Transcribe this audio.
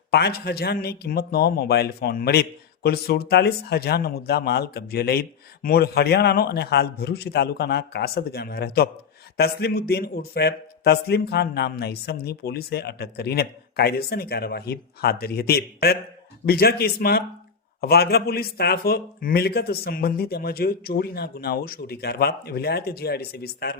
5,000ની કિંમતનો mobile phone મળી કુલ 47,000નો મુદ્દા માલ કબજે લઈ મૂળ હરિયાણાનો અને હાલ ભરૂચ તાલુકાના કાસદ ગામે રહેતો તસ્લીમુદ્દીન ઉર્ફે તસ્લીમ ખાન નામના ઈસમની પોલીસે અટક કરીને કાયદેસરની કાર્યવાહી હાથ ધરી હતી. બીજા કેસમાં વાગરા પોલીસ સ્ટાફ મિલકત સંબંધી તેમજ ચોરીના ગુનાઓ શોધી કાઢવા વિલાયત જીઆઈડીસી વિસ્તાર.